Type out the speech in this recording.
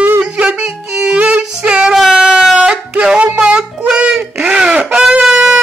Amiguinhos, será que é o McQueen?